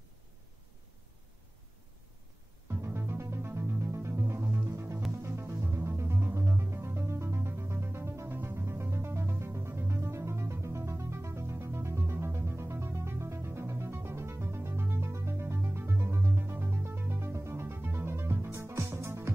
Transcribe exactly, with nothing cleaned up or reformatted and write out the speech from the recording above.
(no speech)